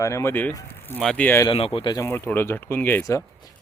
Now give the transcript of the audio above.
दाण्यामध्ये माती यायला नको, त्याच्यामुळे थोडं झटकून घ्यायचं.